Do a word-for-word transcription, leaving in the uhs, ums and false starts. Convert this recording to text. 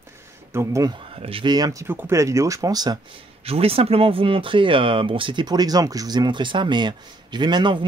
Donc bon, je vais un petit peu couper la vidéo, je pense. Je voulais simplement vous montrer, euh, bon, c'était pour l'exemple que je vous ai montré ça, mais je vais maintenant vous